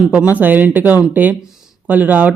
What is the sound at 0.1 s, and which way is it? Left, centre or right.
Speech, right.